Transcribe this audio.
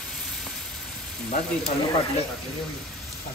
बस की खालून फाटलं.